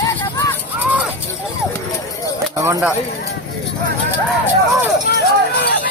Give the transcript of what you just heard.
Nalgonda.